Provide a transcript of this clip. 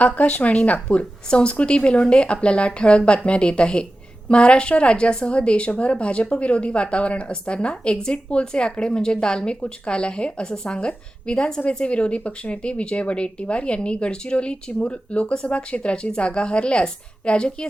आकाशवाणी नागपूर. संस्कृती भेलोंडे आपल्याला ठळक बातम्या देत आहे. महाराष्ट्र राज्यासह देशभर भाजपविरोधी वातावरण असताना एक्झिट पोलचे आकडे म्हणजे दाल में कुछ काला है, असं सांगत विधानसभेचे विरोधी पक्षनेते विजय वडेट्टीवार यांनी गडचिरोली चिमूर लोकसभा क्षेत्राची जागा हरल्यास राजकीय.